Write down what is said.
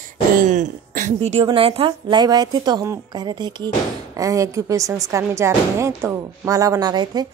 Video बनाया था, live आए थे, तो हम कह रहे थे कि यज्ञोपवीत संस्कार में जा रहे हैं, तो माला बना रहे थे।